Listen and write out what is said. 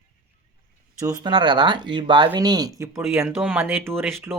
చూస్తున్నారు కదా, ఈ బావిని ఇప్పుడు ఎంతో మంది టూరిస్టులు.